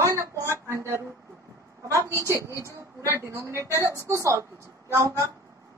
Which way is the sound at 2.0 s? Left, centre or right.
Right.